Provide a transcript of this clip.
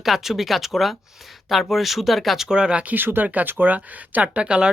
কাচুবি কাজ করা, তারপরে সুতার কাজ করা, রাখি সুতার কাজ করা, চারটা কালার।